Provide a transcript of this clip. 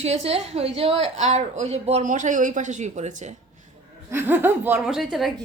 শুয়েছে ওই যে, আর ওই যে বরমশাই ওই পাশে শুয়ে পড়েছে। বরমশাই ছাড়া কি।